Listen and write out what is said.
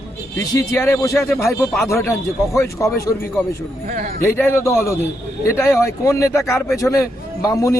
পিসি চেয়ারে বসে আছে, ভাইপো পা ধরে টানছে, কখন কবে সরবি কবে সরবি। এইটাই তো দল ওদের, এটাই হয়। কোন নেতা কার পেছনে বামুনি।